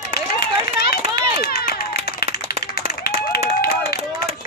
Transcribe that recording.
Way to start it off, Mike! Get it started, boys.